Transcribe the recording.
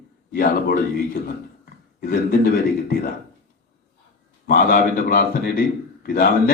ഇയാളെ പോലെ ജീവിക്കുന്നുണ്ട്. ഇതെന്തിന്റെ പേര് കിട്ടിയതാ? മാതാവിന്റെ പ്രാർത്ഥനയുടെയും പിതാവിന്റെ.